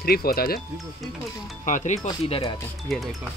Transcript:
3/4 आ जाए। हाँ 3/4 इधर आ जाए। ये देखो।